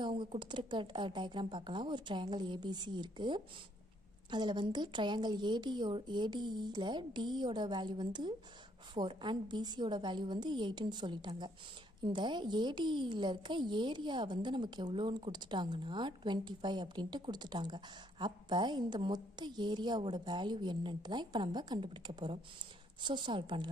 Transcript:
அவங்க கொடுத்துருக்க டயக்ராம் பார்க்கலாம். ஒரு ட்ரையாங்கிள் ஏபிசி இருக்குது. அதில் வந்து ட்ரையாங்கிள் ஏடிஇயில் டியோட வேல்யூ வந்து 4 அண்ட் பிசியோட வேல்யூ வந்து 8ன்னு சொல்லிட்டாங்க. இந்த ஏடியில் இருக்க ஏரியா வந்து நமக்கு எவ்வளோன்னு கொடுத்துட்டாங்கன்னா 25 அப்படின்ட்டு கொடுத்துட்டாங்க. அப்போ இந்த மொத்த ஏரியாவோட வேல்யூ என்னன்ட்டு தான் இப்போ நம்ம கண்டுபிடிக்க போகிறோம். ஸோ சால்வ் பண்ணலாம்.